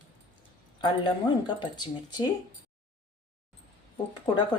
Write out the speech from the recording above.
అల్లము ఇంకా పచ్చిమిర్చి, ఉప్పు కూడా.